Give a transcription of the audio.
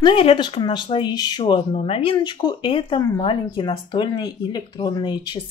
Ну и рядышком нашла еще одну новиночку. Это маленькие настольные электронные часы.